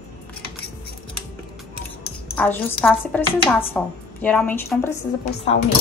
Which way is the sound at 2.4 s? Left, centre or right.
Centre.